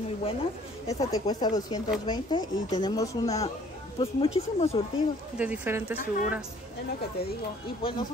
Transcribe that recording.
Muy buenas. Esta te cuesta 220 y tenemos una, pues muchísimo surtido. De diferentes figuras. Es lo que te digo. Y pues nosotros